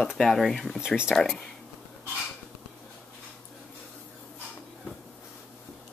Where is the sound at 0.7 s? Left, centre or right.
Centre.